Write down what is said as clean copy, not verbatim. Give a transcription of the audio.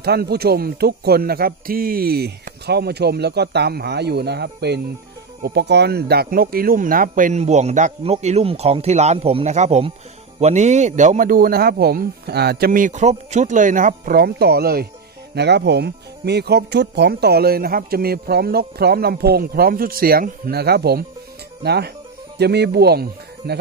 ท่านผู้ชมทุกคนนะครับที่เข้ามาชมแล้วก็ตามหาอยู่นะครับเป็นอุปกรณ์ดักนกอีลุ่มนะเป็นบ่วงดักนกอีลุ่มของที่ร้านผมนะครับผมวันนี้เดี๋ยวมาดูนะครับผมจะมีครบชุดเลยนะครับพร้อมต่อเลยนะครับผมมีครบชุดพร้อมต่อเลยนะครับจะมีพร้อมนกพร้อมลำโพงพร้อมชุดเสียงนะครับผม นะจะมีบ่วงนะ